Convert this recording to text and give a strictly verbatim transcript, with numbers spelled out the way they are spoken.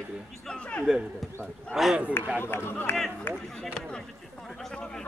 Uderzył teraz, patrz.